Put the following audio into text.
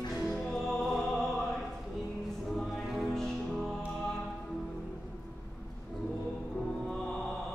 Leucht in seine Schatten, so.